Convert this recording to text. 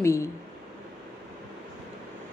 Me.